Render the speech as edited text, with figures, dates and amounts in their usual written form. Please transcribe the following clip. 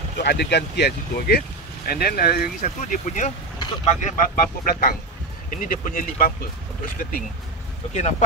So ada gantian situ, okey. And then lagi satu dia punya untuk bahagian bumper belakang. Ini dia punya lip bumper untuk skirting. Okey, nampak?